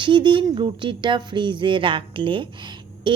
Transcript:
বেশি দিন রুটিটা ফ্রিজে রাখলে।